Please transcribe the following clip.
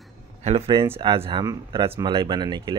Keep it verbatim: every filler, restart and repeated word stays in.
Hello friends, आज हम रसमलाई बनाने के लिए।